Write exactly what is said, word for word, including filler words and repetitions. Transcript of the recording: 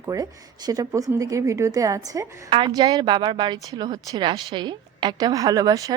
করে, সেটা প্রথম দিকের ভিডিওতে আছে। আর জায়ের বাবার বাড়ি ছিল হচ্ছে রাজশাহী। একটা ভালোবাসার।